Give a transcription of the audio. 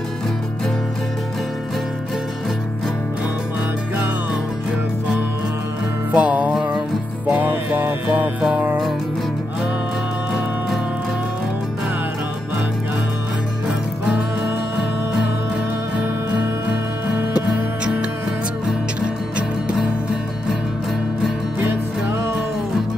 On my ganja farm. Farm, farm, farm, farm, farm. All night on my ganja farm. Get stoned.